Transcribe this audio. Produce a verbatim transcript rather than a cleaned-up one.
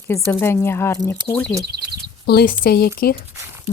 Зелені гарні кулі, листя яких.